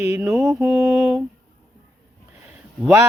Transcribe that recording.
ওয়া।